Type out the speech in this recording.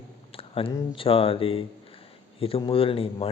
அஞ்சாதே, இது முதல் நீ.